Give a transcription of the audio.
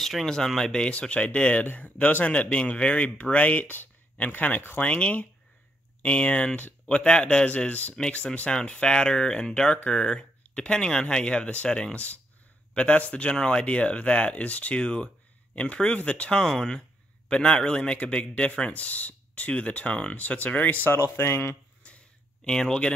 Strings on my bass, which I did, those end up being very bright and kind of clangy, and what that does is makes them sound fatter and darker depending on how you have the settings. But that's the general idea of that, is to improve the tone but not really make a big difference to the tone. So it's a very subtle thing, and we'll get